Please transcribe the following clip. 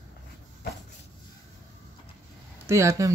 तो यहाँ पे हम।